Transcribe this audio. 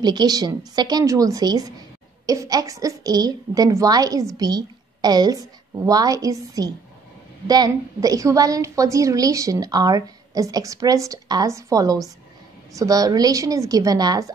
Implication. Second rule says if X is A, then Y is B, else Y is C. Then the equivalent fuzzy relation R is expressed as follows. So the relation is given as.